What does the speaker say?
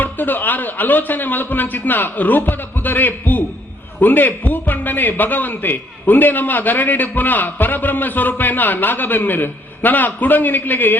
ಪೊರ್ತುಡು ಆರು ಆಲೋಚನೆ ಮಲ್ಪುನಂಚಿತ್ನ ರೂಪದ ಪುದರೇ ಪೂ. ಉಂದೇ ಪೂ ಪಂಡನೆ ಭಗವಂತೆ. ಉಂದೇ ನಮ್ಮ ಗರಡಿಡು ಪುನಃ ಪರಬ್ರಹ್ಮ ಸ್ವರೂಪೇನ ನಾಗಬೆಮ್ಮೆರು. ನನ್ನ ಕುಡಂಗಿ ನಿಕ್ಲೆಗೆ.